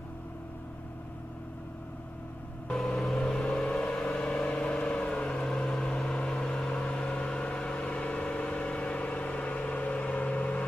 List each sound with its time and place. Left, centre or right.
2.7 s vehicle: centre